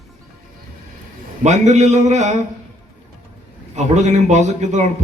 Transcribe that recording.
ಬಂದಿರ್ಲಿಲ್ಲ ಅಂದ್ರೆ ಆ ಹುಡುಗ ನಿಮ್ಮ ಬಾಜುಕಿದ್ರ ಅವ್ನ.